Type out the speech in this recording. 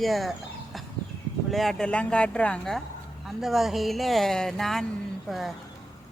விளையாட்டெல்லாம் காட்டுறாங்க. அந்த வகையில் நான் இப்போ.